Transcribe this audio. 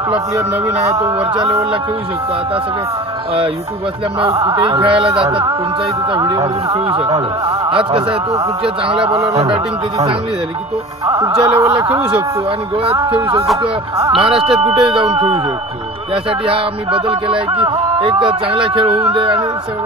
आपला प्लेअर नवीन आहे, तो वरच्या लेवलला खेळू शकतो. आता सगळे यूट्यूब असल्यामुळे कुठेही खेळायला जातात, कोणताही त्याचा व्हिडिओ बघून खेळू शकतो. आज कसं आहे, तो पुढच्या चांगल्या बॉलरला बॅटिंग त्याची चांगली झाली की तो पुढच्या लेवलला खेळू शकतो आणि गोव्यात खेळू शकतो किंवा महाराष्ट्रात कुठेही जाऊन खेळू शकतो. त्यासाठी हा आम्ही बदल केला आहे की एक चांगला खेळ होऊन दे आणि सर्व.